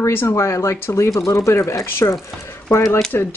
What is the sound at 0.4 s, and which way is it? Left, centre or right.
Speech, left.